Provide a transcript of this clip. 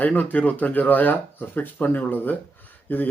525 ரூபாயா ஃபிக்ஸ் பண்ணி உள்ளது. இது.